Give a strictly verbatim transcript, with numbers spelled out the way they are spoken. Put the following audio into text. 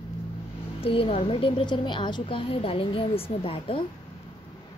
तो ये normal temperature में आ चुका है। डालेंगे हम इसमें बैटर।